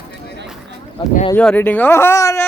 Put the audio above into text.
બાકી અહીંયા જો રીડિંગ. ઓહો, અરે.